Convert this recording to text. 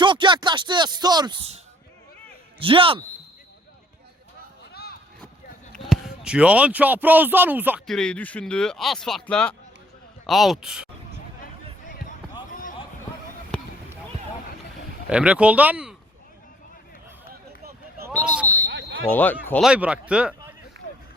Çok yaklaştı Storms. Cihan. Cihan çaprazdan uzak direği düşündü. Az farkla out. Emre Kol'dan biraz kolay, kolay bıraktı.